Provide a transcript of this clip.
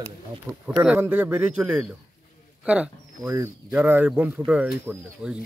ফুটে ওখান থেকে বেরিয়ে চলে এলো। কারা? ওই যারা এই বোম ফুটো এই করলে ওই।